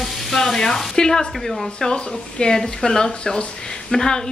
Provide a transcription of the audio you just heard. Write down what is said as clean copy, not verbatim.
Färdiga. Till här ska vi ha en sås och det ska vara löksås. Men här